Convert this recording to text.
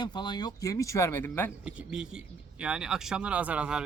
Falan yok. Yem hiç vermedim ben. Yani akşamları azar azar.